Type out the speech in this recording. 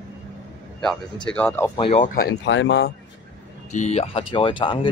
Ja, wir sind hier gerade auf Mallorca in Palma. Die hat hier heute angelegt.